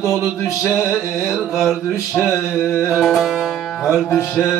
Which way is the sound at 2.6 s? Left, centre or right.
Left.